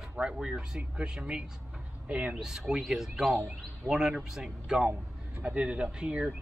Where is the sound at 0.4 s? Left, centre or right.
Centre.